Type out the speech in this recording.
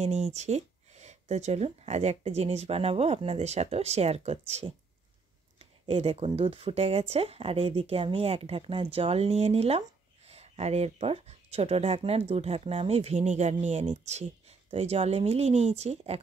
নিয়েছি। তো চলুন আজ একটা জিনিস বানাবো, আপনাদের সাথেও শেয়ার করছি। এই দেখুন দুধ ফুটে গেছে, আর এইদিকে আমি এক ঢাকনা জল নিয়ে নিলাম, আর এরপর ছোট ঢাকনার দু ঢাকনা আমি ভিনিগার নিয়ে নিচ্ছি। তো এই জলে মিলিয়ে নিয়েছি।